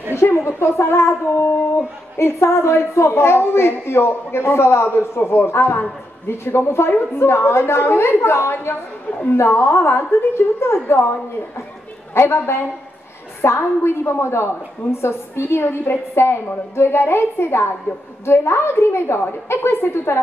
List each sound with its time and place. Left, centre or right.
0.1 s a woman's voice: left